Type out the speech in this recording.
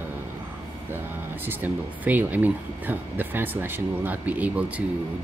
the system will fail. I mean, the fan selection will not be able to